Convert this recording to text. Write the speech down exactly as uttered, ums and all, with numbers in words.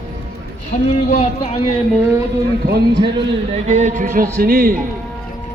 하늘과 땅의 모든 권세를 내게 주셨으니.